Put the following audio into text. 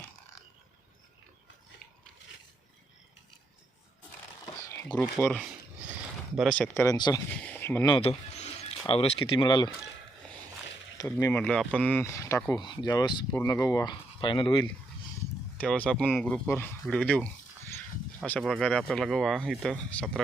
ग्रुपवर बऱ्याच शेतकऱ्यांचं म्हणणं होतं, ॲव्हरेज किती मिळालं? तर मी म्हटलं आपण टाकू, ज्यावेळेस पूर्ण गहू फायनल होईल त्यावेळेस आपण ग्रुपवर व्हिडिओ देऊ. अशा प्रकारे आपल्याला गहू हा इथं 17.